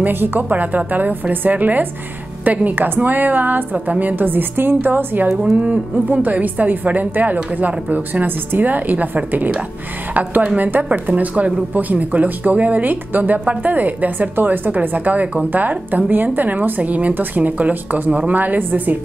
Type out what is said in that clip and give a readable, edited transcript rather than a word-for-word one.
México para tratar de ofrecerles técnicas nuevas, tratamientos distintos y un punto de vista diferente a lo que es la reproducción asistida y la fertilidad. Actualmente pertenezco al grupo ginecológico Gebelik, donde aparte de hacer todo esto que les acabo de contar, también tenemos seguimientos ginecológicos normales, es decir,